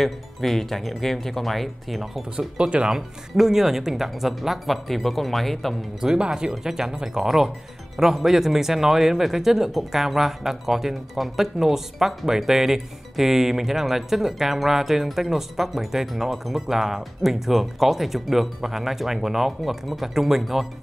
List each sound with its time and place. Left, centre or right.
0.0 s speech: centre
2.3 s speech: right; by 5.8 s centre
5.9 s speech: centre